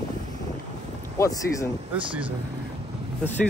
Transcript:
What season? This season. The season.